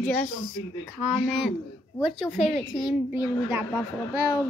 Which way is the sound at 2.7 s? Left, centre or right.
Centre.